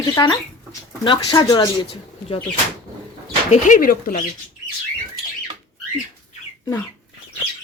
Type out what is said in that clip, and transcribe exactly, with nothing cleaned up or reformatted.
তা না, নকশা জোড়া দিয়েছে, যত সব। দেখেই বিরক্ত লাগে। না।